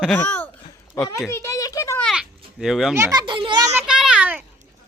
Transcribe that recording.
Okay. Video દેખે તમારા. એવું એમ ને? ધનેરામાં ક્યારે આવે?